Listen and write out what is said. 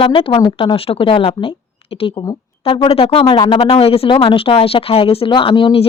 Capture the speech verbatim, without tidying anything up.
লাভ নেই, তোমার মুখটা নষ্ট করেও লাভ নেই, এটাই কমু। তারপরে দেখো আমার রান্না বান্না হয়ে গেছিলো, মানুষটাও আয়সা খাইয়া গেছিলো, আমিও নিজে।